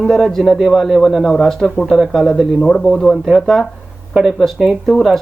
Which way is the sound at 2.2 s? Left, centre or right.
Centre.